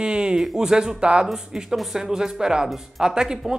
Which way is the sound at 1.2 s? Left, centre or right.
Centre.